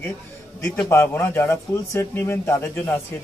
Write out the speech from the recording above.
দিতে পারবো না। যারা ফুল সেট নেবেন তাদের জন্য আজকে।